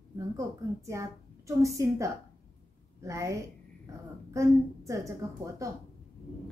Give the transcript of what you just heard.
能够更加忠心的来跟着这个活动。